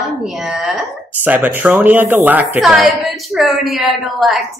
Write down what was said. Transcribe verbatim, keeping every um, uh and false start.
Cybertronia Galactica. Cybertronia Galactica.